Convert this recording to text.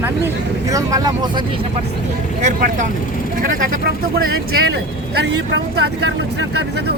నమ్మి ఈరోజు మళ్ళీ మోసం చేసిన పరిస్థితి ఏర్పడతా ఉంది. ఎందుకంటే గత ప్రభుత్వం కూడా ఏం చేయలేదు, కానీ ఈ ప్రభుత్వ అధికారులు వచ్చినాక నిజంగా.